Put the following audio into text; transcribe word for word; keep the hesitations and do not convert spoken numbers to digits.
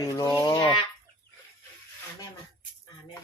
ยูโร หาแม่มาหาแม่